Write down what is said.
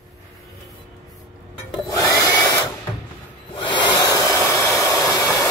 (no speech)